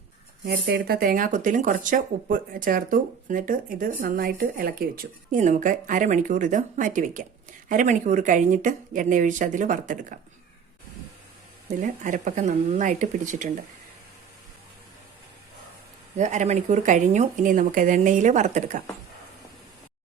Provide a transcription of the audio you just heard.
നേരത്തെ എടുത്ത തേങ്ങാക്കൊത്തിലും കുറച്ച് ഉപ്പ് ചേർത്തു. എന്നിട്ട് ഇത് നന്നായിട്ട് ഇളക്കി വെച്ചു. ഇനി നമുക്ക് അരമണിക്കൂർ ഇത് മാറ്റി വയ്ക്കാം. അരമണിക്കൂർ കഴിഞ്ഞിട്ട് എണ്ണ ഒഴിച്ച് അതിൽ വറുത്തെടുക്കാം. ഇതിൽ അരപ്പൊക്കെ നന്നായിട്ട് പിടിച്ചിട്ടുണ്ട്. ഇത് അരമണിക്കൂർ കഴിഞ്ഞു. ഇനി നമുക്കത് എണ്ണയിൽ വറുത്തെടുക്കാം.